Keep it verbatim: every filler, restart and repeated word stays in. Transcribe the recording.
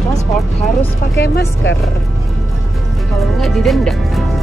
Transport harus pakai masker. Kalau nggak didenda.